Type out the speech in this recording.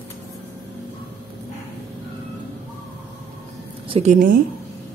Segini.